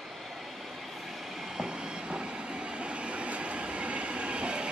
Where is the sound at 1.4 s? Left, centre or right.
Centre.